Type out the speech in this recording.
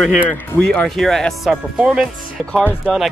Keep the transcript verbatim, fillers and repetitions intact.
We're here. We are here at S S R Performance. The car is done. I